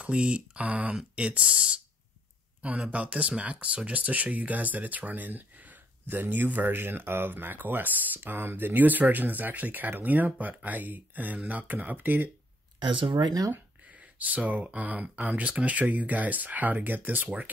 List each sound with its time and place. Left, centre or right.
0.0 s speech: centre
14.1 s speech: right